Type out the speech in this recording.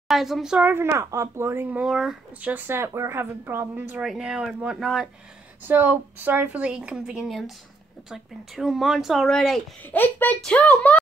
Guys, I'm sorry for not uploading more. It's just that we're having problems right now and whatnot. So, sorry for the inconvenience. It's like been 2 months already. It's been 2 months!